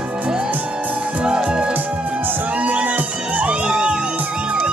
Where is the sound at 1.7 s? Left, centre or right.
Right.